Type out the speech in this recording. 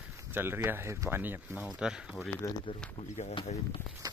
चल रहा है पानी अपना उधर, और इधर इधर हो भी गया है।